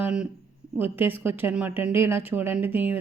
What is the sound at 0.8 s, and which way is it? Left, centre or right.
Speech, centre.